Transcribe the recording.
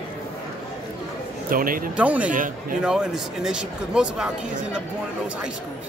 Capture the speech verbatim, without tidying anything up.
Donated? Yeah, yeah. Donated, you know, and, it's, and they should, because most of our kids end up going to those high schools.